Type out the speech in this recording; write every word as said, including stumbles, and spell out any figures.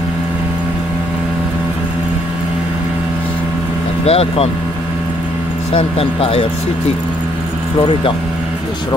Tehát welcome Saint Empire City, Florida és.